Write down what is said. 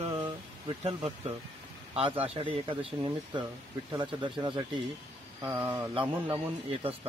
विठ्ठल भक्त आज आषाढी एकादशी निमित्त विठ्ठलाच्या दर्शनासाठी लांबून लांबून येत असतात.